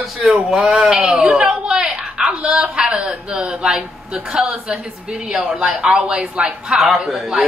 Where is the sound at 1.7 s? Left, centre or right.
Centre.